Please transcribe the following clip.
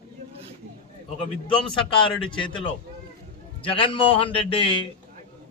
ఒక విధ్వంసకారుడి చేతిలో జగన్మోహన్ రెడ్డి.